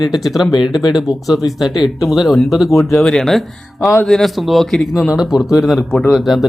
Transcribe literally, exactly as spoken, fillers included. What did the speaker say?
ചിത്രം world wide box ഓഫീസിനായിട്ട് എട്ട് മുതൽ ഒൻപത് കോടി രൂപ വരെയാണ് ആ ദിനം സ്വന്തമാക്കിയിരിക്കുന്നതെന്നാണ് പുറത്തുവരുന്ന റിപ്പോർട്ടുകളെല്ലാം.